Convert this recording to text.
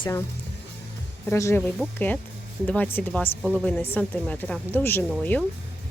Рожевий букет 22,5 см довжиною.